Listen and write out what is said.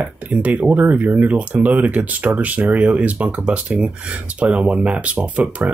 In date order. If you're new to Lock and Load, a good starter scenario is Bunkerbusting. It's played on one map, small footprint.